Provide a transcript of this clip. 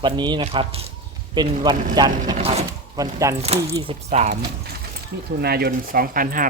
วันนี้นะครับ เป็นวันจันทร์นะครับ วันจันทร์ที่ 23 มิถุนายน